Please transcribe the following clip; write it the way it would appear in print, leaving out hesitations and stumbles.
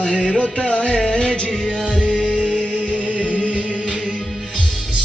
है रोता है जिया रे।